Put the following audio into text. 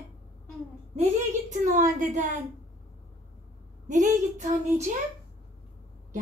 Nereye gitti Noel deden? Nereye gitti anneciğim?